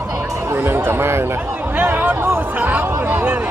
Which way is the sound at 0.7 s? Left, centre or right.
Right.